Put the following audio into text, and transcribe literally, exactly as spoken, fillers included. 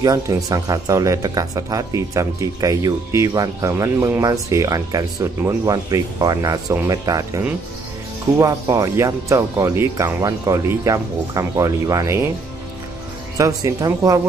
ย้อนถึงสังขารเจ้าเลตกาสถาตีจำตีไกอยู่ตีวันเผอมันเมืองมันเสียอันกันสุดมุนวันปรีพอนาทรงเมตตาถึง คูว่าป่อย่ำเจ้ากอลีกลางวันกอลีย่ำหูคำกอลีว่านี้ เจ้าสินทำความ